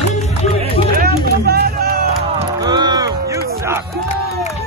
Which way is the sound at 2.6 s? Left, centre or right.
Centre.